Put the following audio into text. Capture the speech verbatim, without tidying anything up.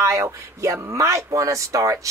You might wanna start